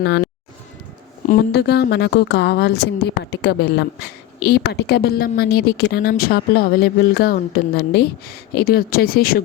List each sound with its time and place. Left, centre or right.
0.0 s speech: left
1.3 s a woman's voice: left